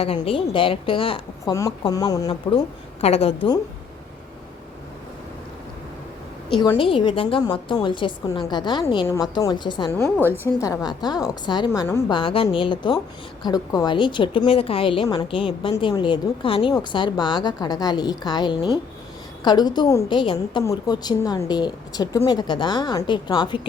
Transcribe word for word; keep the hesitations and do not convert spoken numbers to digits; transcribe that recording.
కడగండి. డైరెక్ట్గా కొమ్మ కొమ్మ ఉన్నప్పుడు కడగొద్దు. ఇదిగోండి, ఈ విధంగా మొత్తం ఒలిచేసుకున్నాం కదా, నేను మొత్తం ఒలిచేసాను. ఒలిచిన తర్వాత ఒకసారి మనం బాగా నీళ్ళతో కడుక్కోవాలి. చెట్టు మీద కాయలే, మనకేం ఇబ్బంది ఏం లేదు, కానీ ఒకసారి బాగా కడగాలి. ఈ కాయల్ని కడుగుతూ ఉంటే ఎంత మురికి వచ్చిందో అండి, చెట్టు మీద కదా, అంటే ట్రాఫిక్.